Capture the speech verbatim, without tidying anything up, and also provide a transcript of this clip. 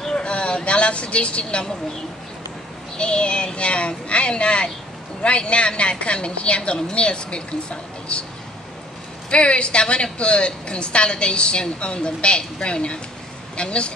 Uh, Valdosta District number one. And um, I am not, right now I'm not coming here. I'm going to mess with consolidation. First, I want to put consolidation on the back burner. Now, Mister